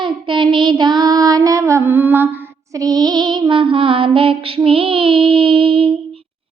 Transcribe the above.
చక్కని దానవమ్మ శ్రీ మహాలక్ష్మి.